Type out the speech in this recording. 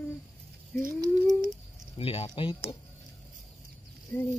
Beli apa itu? Beli.